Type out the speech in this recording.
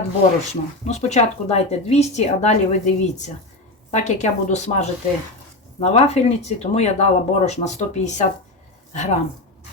Борошна. Ну, спочатку дайте 200, а далі ви дивіться. Так як я буду смажити на вафельниці, тому я дала борошна 150 грам.